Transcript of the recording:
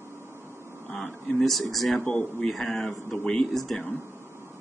In this example, we have the weight is down.